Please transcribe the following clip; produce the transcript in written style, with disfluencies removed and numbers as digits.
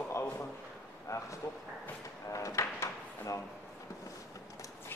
Ogen gestopt. En dan.